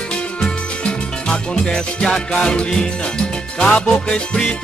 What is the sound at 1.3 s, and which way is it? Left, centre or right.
Music, centre.